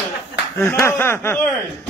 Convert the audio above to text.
In all his glory.